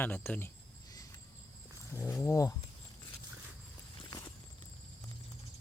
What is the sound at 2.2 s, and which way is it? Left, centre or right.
Speech, centre.